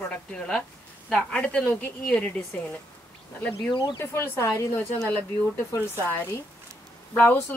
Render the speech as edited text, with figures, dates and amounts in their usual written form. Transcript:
പ്രൊഡക്റ്റുകൾ. അടുത്ത് നോക്കി ഈ ഒരു ഡിസൈന് നല്ല ബ്യൂട്ടിഫുൾ സാരി എന്ന് വെച്ചാൽ നല്ല ബ്യൂട്ടിഫുൾ സാരി. ബ്ലൗസ്.